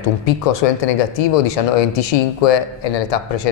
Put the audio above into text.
Un picco assolutamente negativo 19-25 e nell'età precedente.